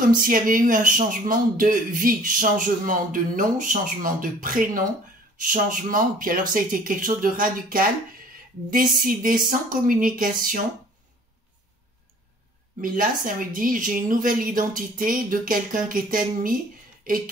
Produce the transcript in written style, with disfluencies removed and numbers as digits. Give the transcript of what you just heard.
Comme s'il y avait eu un changement de vie, changement de nom, changement de prénom, changement, puis alors ça a été quelque chose de radical, décidé sans communication. Mais là, ça me dit, j'ai une nouvelle identité de quelqu'un qui est admis et